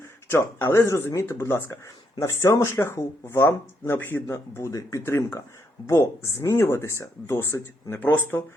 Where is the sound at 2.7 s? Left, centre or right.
Left.